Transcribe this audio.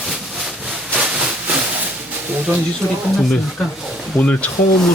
오전 시술이 끝났으니까. 오늘 처음으로.